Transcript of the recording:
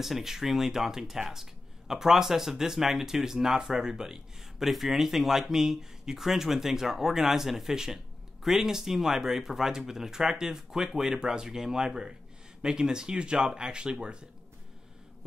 An extremely daunting task. A process of this magnitude is not for everybody, but if you're anything like me, you cringe when things aren't organized and efficient. Creating a Steam library provides you with an attractive, quick way to browse your game library, making this huge job actually worth it.